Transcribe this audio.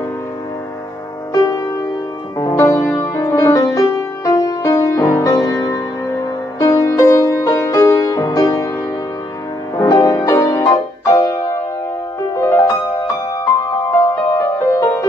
(no speech)